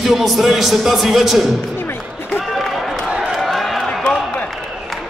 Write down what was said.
Зрелище тази вечер.